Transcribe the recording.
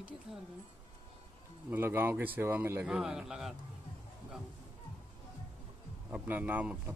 मतलब गांव की सेवा में लगे रहे। हाँ, लगा गाँव। अपना नाम, अपना।